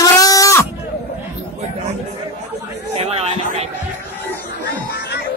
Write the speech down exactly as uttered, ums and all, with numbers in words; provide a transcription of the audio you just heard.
Camera.